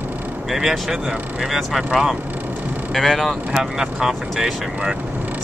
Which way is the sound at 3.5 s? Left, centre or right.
Centre.